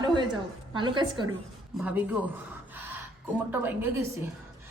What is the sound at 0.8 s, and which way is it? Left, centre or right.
Speech, centre.